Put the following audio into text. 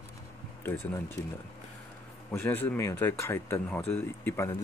对，真的很惊人。我现在是没有在开灯哈，这是一般的。